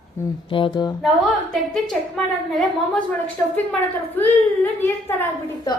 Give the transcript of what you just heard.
ಯಾವುದು? ನಾವು ತೆಗ್ದು ಚೆಕ್ ಮಾಡಾದ್ಮೇಲೆ ಮೋಮೋಸ್ ಒಳಗೆ ಸ್ಟಫಿಂಗ್ ಮಾಡೋ ಥರ ಫುಲ್ ನೀರ್ ತರ ಆಗ್ಬಿಟ್ಟಿತ್ತು.